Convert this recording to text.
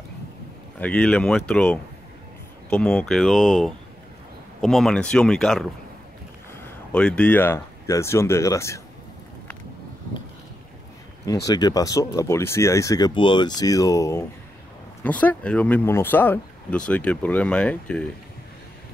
Aquí le muestro cómo quedó, cómo amaneció mi carro hoy día de Acción de Gracia. No sé qué pasó, la policía dice que pudo haber sido, no sé, ellos mismos no saben. Yo sé que el problema es que